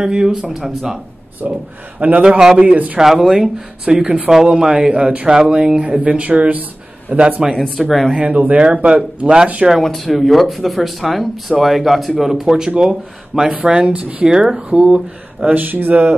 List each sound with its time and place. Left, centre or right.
0.0 s speech: centre
1.4 s a man's voice: right
2.2 s speech: centre
2.5 s speech: right
3.0 s speech: centre
4.0 s speech: right
4.3 s speech: centre; by 7.4 s right
7.7 s speech: centre
8.2 s speech: right
9.7 s speech: centre; by 14.3 s right
14.3 s speech: centre
15.4 s a man's voice: right